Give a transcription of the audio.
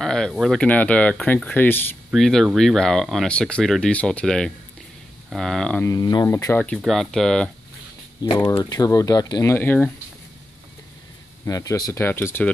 All right, we're looking at a crankcase breather reroute on a 6-liter diesel today. On normal truck, you've got your turboduct inlet here that just attaches to the